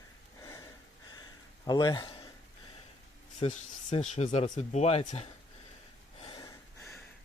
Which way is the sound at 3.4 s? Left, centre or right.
Left.